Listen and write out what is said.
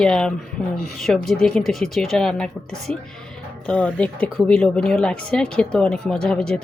সবজি দিয়ে কিন্তু খিচুড়িটা রান্না করতেছি। তো দেখতে খুবই লোভনীয় লাগছে, খেতেও অনেক মজা হবে যেহেতু।